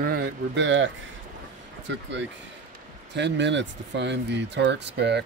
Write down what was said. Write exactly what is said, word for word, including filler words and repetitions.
All right, we're back. It took like ten minutes to find the Tark spec.